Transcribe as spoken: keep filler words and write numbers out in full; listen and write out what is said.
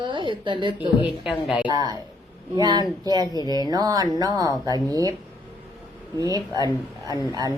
ยแต่เล็ดตัว สิเฮ็ดจังใดได้ ยามแค่สิได้นอนนอก็หยิบ หยิบอันอันอัน